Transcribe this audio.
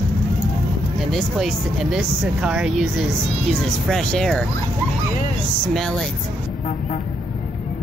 And this place, and this car uses fresh air. Smell it.